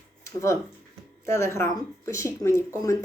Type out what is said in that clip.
в Телеграм, пишіть мені в коментарях.